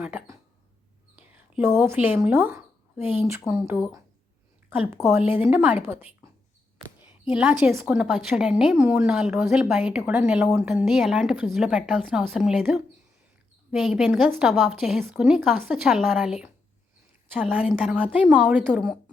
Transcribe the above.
లో ఫ్లేమ్లో వేయించుకుంటూ కలుపుకోవాలి, లేదంటే మాడిపోతాయి. ఇలా చేసుకున్న పచ్చడి అండి 3-4 రోజులు బయట కూడా నిల్వ ఉంటుంది. ఎలాంటి ఫ్రిడ్జ్లో పెట్టాల్సిన అవసరం లేదు. వేగిపోయింది కదా, స్టవ్ ఆఫ్ చేసేసుకుని కాస్త చల్లారాలి. చల్లారిన తర్వాత ఈ మామిడి తురుము.